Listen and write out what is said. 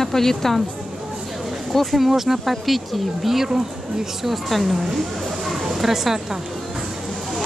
Наполитан. Кофе можно попить, и биру, и все остальное. Красота.